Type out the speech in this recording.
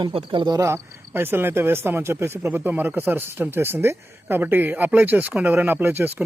పథకాల ద్వారా పైసలను అయితే వేస్తామని చెప్పేసి ప్రభుత్వం మరొకసారి సిస్టమ్ చేసింది. కాబట్టి అప్లై చేసుకోండి. ఎవరైనా అప్లై చేసుకుని.